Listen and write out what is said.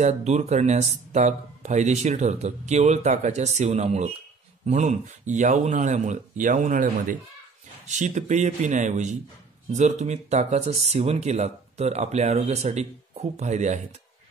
दूर करण्यास ताक फायदेशीर ठरतं, केवळ ताकाच्या सेवनामुळं. म्हणून या उन्हाळ्यामध्ये शीतपेय पिण्याऐवजी जर तुम्ही ताकाचं सेवन केलात तर आपल्या आरोग्यासाठी खूप फायदे आहेत.